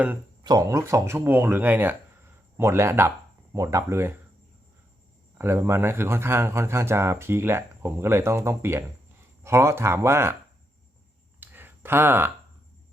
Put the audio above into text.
น2ชั่วโมงหรือไงเนี่ย หมดแล้วดับหมดดับเลย อะไรประมาณนั้นคือค่อนข้างจะพีคแหละ ผมก็เลยต้องเปลี่ยน เพราะถามว่า ถ้า